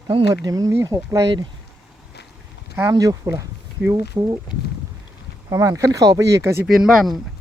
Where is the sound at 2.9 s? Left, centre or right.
Right.